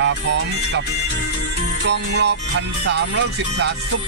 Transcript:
พร้อมกับ กล้องรอบคัน360องศาซุป